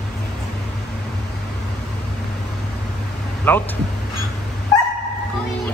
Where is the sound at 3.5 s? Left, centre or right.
Centre.